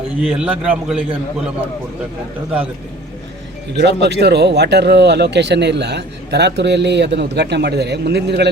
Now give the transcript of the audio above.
ಈ ಎಲ್ಲ ಗ್ರಾಮಗಳಿಗೆ ಅನುಕೂಲ ಮಾಡಿಕೊಡ್ತಕ್ಕಂಥದ್ದು ಆಗುತ್ತೆ. ವಿರೋಧ ಪಕ್ಷದವರು ವಾಟರ್ ಅಲೋಕೇಶನ್ ಇಲ್ಲ, ತರಾತುರಿಯಲ್ಲಿ ಅದನ್ನು ಉದ್ಘಾಟನೆ ಮಾಡಿದ್ದಾರೆ. ಮುಂದಿನ ದಿನಗಳಲ್ಲಿ.